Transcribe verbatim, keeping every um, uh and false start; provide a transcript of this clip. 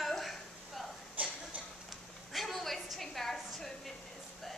Oh, well, I'm always too embarrassed to admit this, but.